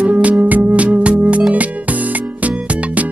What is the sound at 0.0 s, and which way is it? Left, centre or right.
Music, right.